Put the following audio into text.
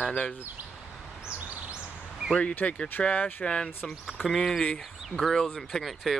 And there's where you take your trash and some community grills and picnic tables.